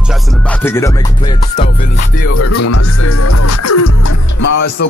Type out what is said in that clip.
Shots in the box, pick it up, make a play at the stove. Feeling still hurt when I say that. My heart so.